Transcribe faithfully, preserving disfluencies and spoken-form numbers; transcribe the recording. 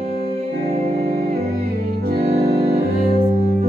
Ages.